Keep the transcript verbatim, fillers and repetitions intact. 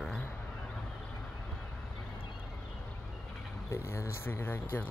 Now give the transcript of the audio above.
But yeah, I just figured I'd give